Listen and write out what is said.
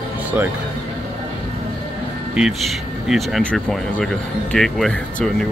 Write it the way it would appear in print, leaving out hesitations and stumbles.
It's like each entry point is like a gateway to a new